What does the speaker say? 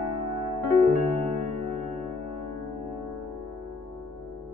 (no speech)